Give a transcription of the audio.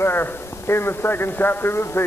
There in the second chapter of Ephesians.